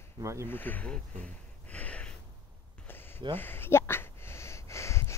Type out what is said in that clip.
Maar je moet je hoofd doen. Ja? Ja.